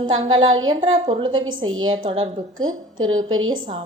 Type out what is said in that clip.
தங்களால் இயன்ற பொருளுதவி செய்ய தொடர்புக்கு திரு பெரியசாமி.